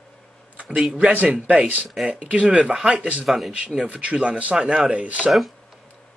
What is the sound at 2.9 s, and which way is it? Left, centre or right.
Speech, right.